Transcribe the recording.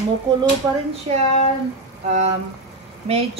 Kumukulo pa rin siya. Medyo